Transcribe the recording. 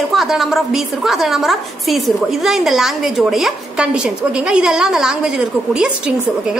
இருக்கும், அத்தனை number of piece இருக்கும், அத்தனை number of cheese இருக்கும். இதுதான் இந்த லாங்குவேஜோடைய கண்டிஷன்ஸ், ஓகேங்களா? இதெல்லாம் அந்த லாங்குவேஜில் இருக்கக்கூடிய ஸ்ட்ரிங்ஸ், ஓகேங்களா?